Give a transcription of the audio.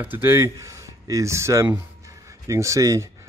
Have to do is, you can see